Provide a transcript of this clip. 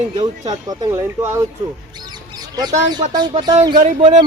જવું જ છે આજ પતંગ લઈને તો આવું જ છું. પતંગ, પતંગ, પતંગ, ગરીબોને.